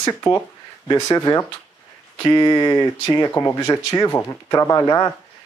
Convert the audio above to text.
Participou desse evento, que tinha como objetivo trabalhar